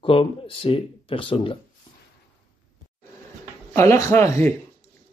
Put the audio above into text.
comme ces personnes-là. Alacha he.